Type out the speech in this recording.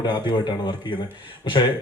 ആദ്യമായിട്ടാണ് വർക്ക് ചെയ്യുന്നത്. പക്ഷേ.